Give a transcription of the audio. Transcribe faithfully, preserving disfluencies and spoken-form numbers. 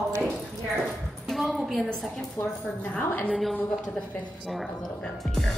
Hallway here. You all will be on the second floor for now, and then you'll move up to the fifth floor a little bit later.